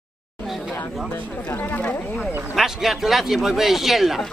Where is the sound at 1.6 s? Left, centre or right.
Left.